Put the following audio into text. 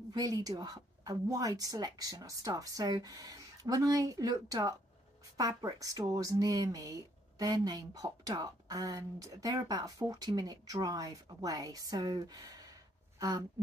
Really do a wide selection of stuff. So when I looked up fabric stores near me, their name popped up, and they're about a 40-minute drive away. So